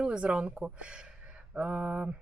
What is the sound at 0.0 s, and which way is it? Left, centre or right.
Speech, centre.